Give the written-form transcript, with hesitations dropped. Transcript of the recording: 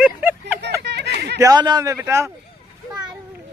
क्या नाम है बेटा?